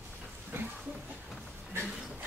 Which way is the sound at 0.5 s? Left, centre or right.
Right.